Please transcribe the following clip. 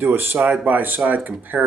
Do a side-by-side comparison.